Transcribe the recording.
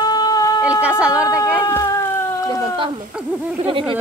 ¿El cazador de qué? De fantasmas.